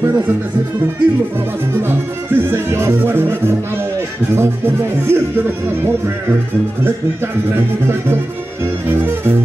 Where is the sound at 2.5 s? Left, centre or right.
Right.